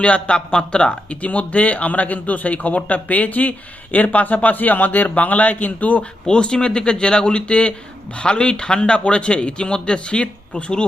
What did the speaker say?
তাপমাত্রা। ইতিমধ্যে আমরা কিন্তু সেই খবরটা পেয়েছি। এর পাশাপাশি আমাদের বাংলায় কিন্তু পশ্চিমের দিকের জেলাগুলিতে ভালোই ঠান্ডা পড়েছে। ইতিমধ্যে শীত শুরু।